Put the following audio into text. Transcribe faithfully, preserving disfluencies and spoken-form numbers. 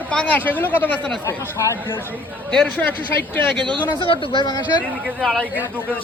পাঙাশ এগুলো কত পাচ্ছেন আজকে? দেড়শো একশো ষাট টাকা কেজি। ওজন আছে কতটুকু ভাই পাঙাশের? তিন কেজি, আড়াই কেজি, দু কেজি।